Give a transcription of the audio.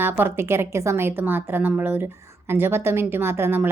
പുറത്തേക്ക് ഇറക്കിയ സമയത്ത് മാത്രം നമ്മളൊരു 5-10 മിനിറ്റ് മാത്രം നമ്മൾ.